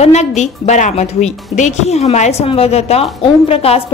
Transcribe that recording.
व नकदी बरामद हुई। देखिए हमारे संवाददाता ओम प्रकाश।